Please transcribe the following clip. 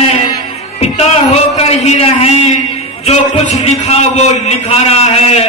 पिता होकर ही रहे, जो कुछ लिखा वो लिखा रहा है।